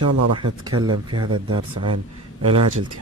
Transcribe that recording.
شاء الله راح نتكلم في هذا الدرس عن علاج التهاب.